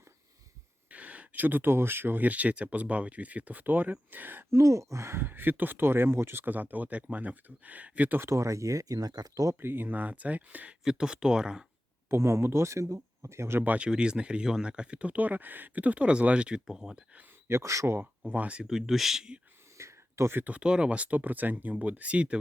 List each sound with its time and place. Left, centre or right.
0.9 s speech: right
4.5 s speech: right
8.2 s speech: right
9.6 s speech: right
10.8 s speech: centre
12.1 s speech: right
13.7 s speech: centre
17.5 s speech: right
18.3 s speech: right
18.6 s speech: centre
19.7 s whispering: right
20.3 s speech: right
20.6 s speech: centre